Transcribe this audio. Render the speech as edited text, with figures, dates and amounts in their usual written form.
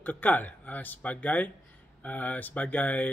Kekal sebagai